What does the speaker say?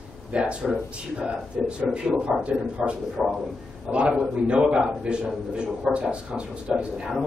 that sort of peel apart different parts of the problem. A lot of what we know about vision, the visual cortex, comes from studies in animals.